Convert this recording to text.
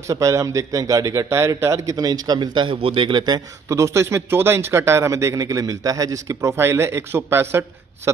सबसे पहले हम देखते हैं गाड़ी का टायर। टायर कितने इंच का मिलता है वो देख लेते हैं। तो दोस्तों इसमें 14 इंच का टायर हमें देखने के लिए मिलता है, जिसकी प्रोफाइल है 165।